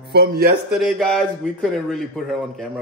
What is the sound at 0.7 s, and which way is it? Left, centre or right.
Mantra, centre.